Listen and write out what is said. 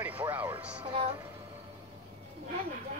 24 hours. Hello.